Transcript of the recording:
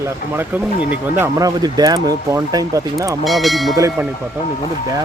எல்லாருக்கும் வணக்கம். இன்றைக்கி வந்து அமராவதி டேமு போன டைம் பார்த்தீங்கன்னா அமராவதி முதலை பண்ணை பார்த்தோம். இன்றைக்கி வந்து டேம்.